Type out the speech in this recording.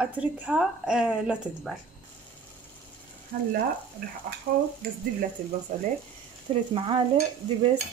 اتركها لتدبل. هلا رح أحط بس دبلة البصلة 3 معالق دبس.